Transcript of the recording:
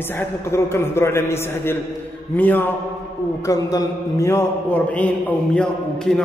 مساحات نقدروا كنهضروا على مساحة ديال 100 وكنظن 140 او 100، وكاينه.